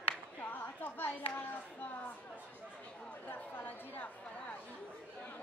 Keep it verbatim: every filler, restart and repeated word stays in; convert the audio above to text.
Cazzo, vai Raffa! Raffa la giraffa, dai!